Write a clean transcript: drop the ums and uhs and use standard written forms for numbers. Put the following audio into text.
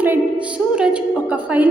Friend Suraj ఒక file.